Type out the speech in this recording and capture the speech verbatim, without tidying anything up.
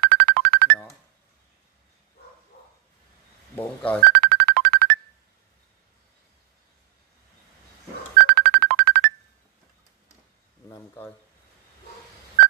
Nhỏ. Bốn cây. Năm cây.